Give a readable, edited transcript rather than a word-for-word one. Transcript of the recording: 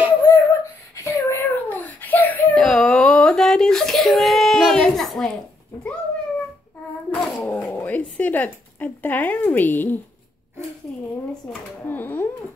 Oh, that is great. No, that's not. Wait. Is that rare? No. Oh, is it a diary? Let me see. Let me see.